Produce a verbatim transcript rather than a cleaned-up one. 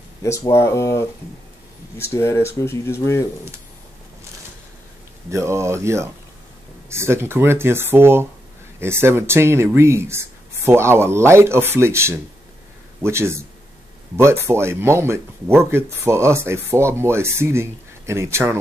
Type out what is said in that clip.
That's why uh, you still have that scripture you just read. The, uh, yeah. Second Corinthians four and seventeen, it reads, "For our light affliction, which is but for a moment, worketh for us a far more exceeding and eternal